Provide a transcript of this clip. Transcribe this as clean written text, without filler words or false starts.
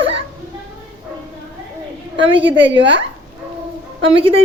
അമ്മയ്ക്ക് തരുവാ? അമ്മയ്ക്ക്.